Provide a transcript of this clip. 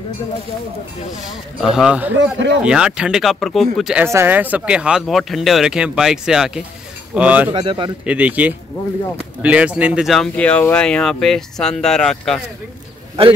यहाँ ठंड का प्रकोप कुछ ऐसा है, सबके हाथ बहुत ठंडे हो रखे हैं बाइक से आके। और ये देखिए प्लेयर्स ने इंतजाम किया हुआ है यहाँ पे शानदार आग का।